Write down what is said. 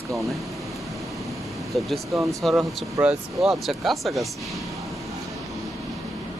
ডিসকাউন্টে। তো ডিসকাউন্ট ছাড়া হচ্ছে প্রাইস, ও আচ্ছা, কাছাকাছি।